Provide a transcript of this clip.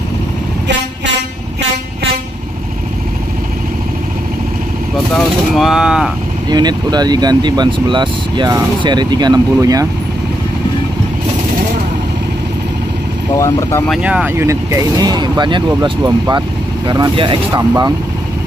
Total semua unit udah diganti ban 11 yang seri 360 nya. Bawaan pertamanya unit kayak ini bannya 1224 karena dia ex tambang.